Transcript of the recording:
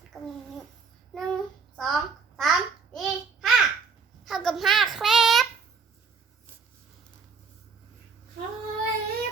กับ 1 นิ้ว หนึ่ง สอง สาม สี่ ห้า เท่ากับ 5 ครับ